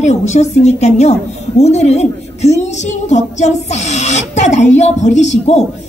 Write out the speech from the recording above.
오셨으니까요. 오늘은 근심 걱정 싹 다 날려버리시고.